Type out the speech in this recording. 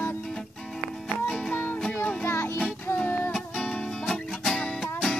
Ơi bao nhiêu là ý thơ.